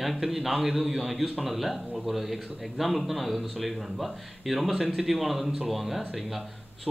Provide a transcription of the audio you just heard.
எனக்கு தெரிஞ்சு நாங்கள் எதுவும் யூஸ் பண்ணதில்லை. உங்களுக்கு ஒரு எக்ஸாம்பிளுக்கு தான் நான் இது வந்து சொல்லியிருக்கேன் நண்பா. இது ரொம்ப சென்சிட்டிவானதுன்னு சொல்லுவாங்க, சரிங்களா? ஸோ.